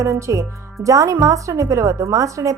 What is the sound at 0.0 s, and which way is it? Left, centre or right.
A woman's voice, right.